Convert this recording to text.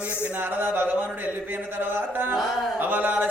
చెప్పి నారద భగవానుడు వెళ్ళిపోయిన తర్వాత అవలాల.